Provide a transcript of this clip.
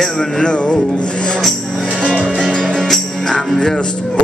Heaven knows I'm just a